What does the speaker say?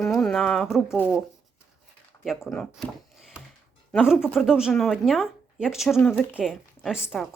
На групу, як воно? На групу продовженого дня, як чорновики. Ось так.